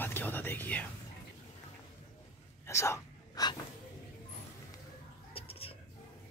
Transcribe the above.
क्या होता देखिए ऐसा।